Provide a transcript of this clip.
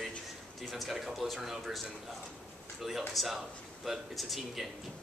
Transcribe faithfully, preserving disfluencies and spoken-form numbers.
Defense got a couple of turnovers and um, really helped us out. But it's a team game.